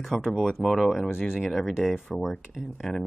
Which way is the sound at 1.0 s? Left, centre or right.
Left.